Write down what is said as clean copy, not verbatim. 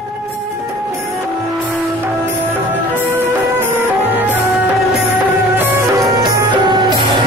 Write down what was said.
(no speech)